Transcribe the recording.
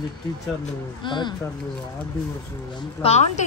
టీచర్లు, కలెక్టర్లు, ఆర్డీఓస్, బాగుంటాయి.